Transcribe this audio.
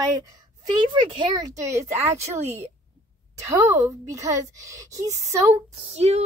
My favorite character is actually Toph because he's so cute.